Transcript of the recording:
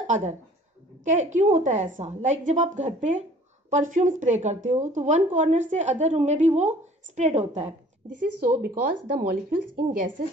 Other. क्यों होता है ऐसा? लाइक जब आप घर पे परफ्यूम स्प्रे करते हो तो वन कॉर्नर से अदर रूम में भी वो स्प्रेड होता है। This is so because the molecules in gases.